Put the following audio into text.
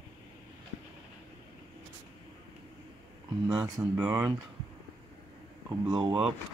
Nothing burned or blow up.